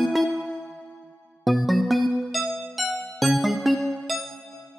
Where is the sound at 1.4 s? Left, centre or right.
Centre.